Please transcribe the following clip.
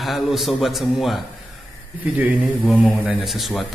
Halo sobat semua. Di video ini gue mau nanya sesuatu.